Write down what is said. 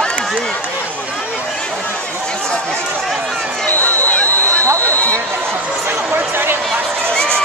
Probably a parent that comes. Works already.